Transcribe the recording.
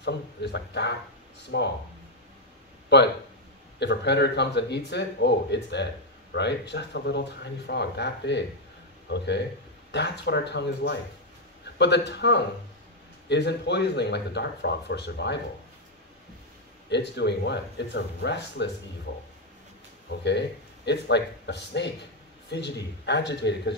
Some is like that small. But if a predator comes and eats it, oh, it's dead, right? Just a little tiny frog, that big, okay? That's what our tongue is like. But the tongue isn't poisoning like the dart frog for survival. It's doing what? It's a restless evil, okay? It's like a snake, fidgety, agitated, because